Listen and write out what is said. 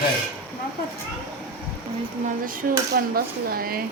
माझा शू पण बसलाय.